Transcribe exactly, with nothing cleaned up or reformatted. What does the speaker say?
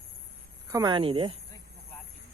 เข้ามานี่เด้